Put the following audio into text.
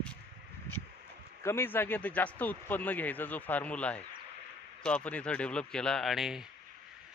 कमी जागेत जास्त उत्पन्न घ्यायचा जो फॉर्म्युला आहे तो आपण इथं डेव्हलप केला आणि.